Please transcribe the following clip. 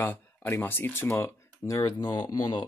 あります。いつも nerd のもの。